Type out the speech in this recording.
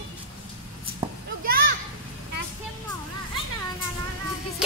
रुक जा। ऐसे बनाओ ना। ना, ना, ना, ना।